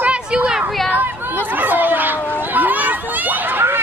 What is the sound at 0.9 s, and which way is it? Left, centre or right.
Chatter, right.